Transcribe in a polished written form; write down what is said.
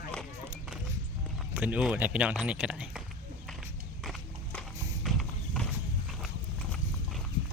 เพิ่นอู้แล้วพี่น้อง ทางนี้ก็ได้